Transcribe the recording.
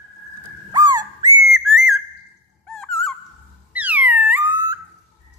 (no speech)